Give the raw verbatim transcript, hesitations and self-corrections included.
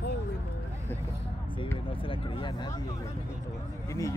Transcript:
Sí, güey, no se la creía nadie, güey. Y ni yo.